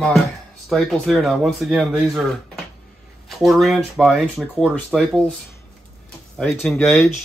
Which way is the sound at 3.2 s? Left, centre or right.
Centre.